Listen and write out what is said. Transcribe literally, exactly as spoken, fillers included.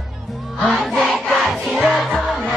언제까지라도.